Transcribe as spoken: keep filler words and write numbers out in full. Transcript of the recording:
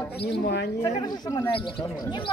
Внимание. Це хорошо, що мене Олег.